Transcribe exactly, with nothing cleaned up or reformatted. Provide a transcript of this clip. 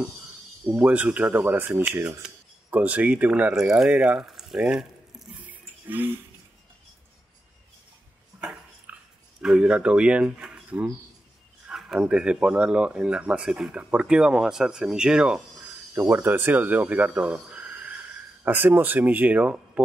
Un buen sustrato para semilleros. Conseguite una regadera, ¿eh? Y lo hidrato bien, ¿m? Antes de ponerlo en las macetitas. ¿Por qué vamos a hacer semillero? Esto es Huerto de Cero, te tengo que explicar todo. Hacemos semillero.